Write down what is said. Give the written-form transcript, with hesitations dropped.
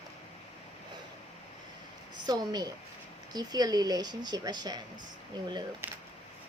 Soulmate. Give your relationship a chance. New love.